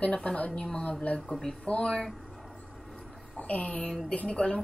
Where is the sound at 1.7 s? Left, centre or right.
Left.